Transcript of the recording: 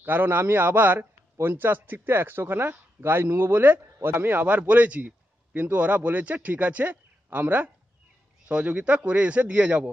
কারণ আমি আবার 50 থেকে 100খানা গাছ নেবো বলে আমি আবার বলেছি, কিন্তু ওরা বলেছে ঠিক আছে আমরা সহযোগিতা করে এসে দিয়ে যাব।